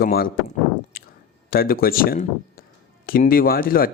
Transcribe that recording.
మార్పు. Third question, కింది వాటిలో.